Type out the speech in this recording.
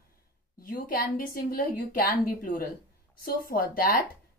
You can be singular, you can be plural. So for that,